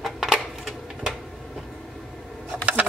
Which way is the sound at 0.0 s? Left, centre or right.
Centre.